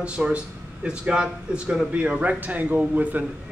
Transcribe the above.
Source, it's going to be a rectangle with an